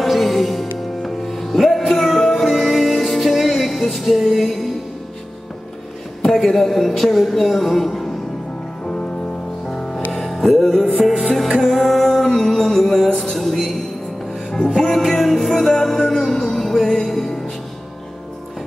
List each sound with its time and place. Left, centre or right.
0.0 s music: centre
6.2 s a woman's voice: centre
7.9 s music: centre
8.8 s music: left
9.7 s music: centre
15.0 s music: centre